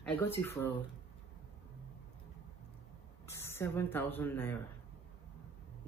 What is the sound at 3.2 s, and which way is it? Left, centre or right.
Speech, centre.